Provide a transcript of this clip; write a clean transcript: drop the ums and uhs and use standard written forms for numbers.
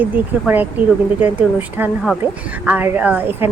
দিকে ওখানে একটি রবীন্দ্র জয়ন্তী অনুষ্ঠান হবে। আর এখানে।